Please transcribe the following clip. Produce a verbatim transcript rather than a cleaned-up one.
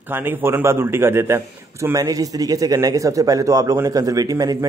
खाने के फ़ौरन बाद उल्टी कर देता है। उसको मैनेज इस तरीके से करना है कि सबसे पहले तो आप लोगों ने कंजर्वेटिव मैनेजमेंट।